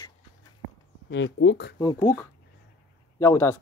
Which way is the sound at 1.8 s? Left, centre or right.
Centre.